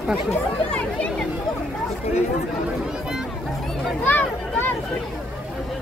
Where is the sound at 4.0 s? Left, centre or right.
Left.